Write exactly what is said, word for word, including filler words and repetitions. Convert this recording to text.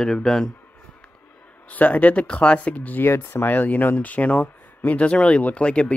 Have done. So I did the classic Geode smile, you know, in the channel. I mean, it doesn't really look like it, but